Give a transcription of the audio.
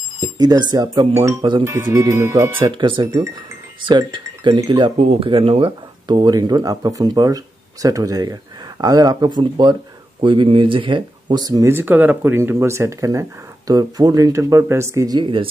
इधर से आपका मन पसंद किसी भी रिंगटोन को आप सेट कर सकते हो। सेट करने के लिए आपको ओके करना होगा, तो वो रिंगटोन आपका फ़ोन पर सेट हो जाएगा। अगर आपका फ़ोन पर कोई भी म्यूजिक है, उस म्यूजिक को अगर आपको रिंगटोन पर सेट करना है तो फ़ोन रिंगटोन पर प्रेस कीजिए। इधर।